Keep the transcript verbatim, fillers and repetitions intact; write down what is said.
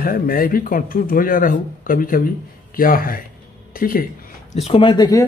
है, मैं भी कंफ्यूज हो जा रहा हूँ कभी कभी क्या है, ठीक है। इसको मैं देखिए।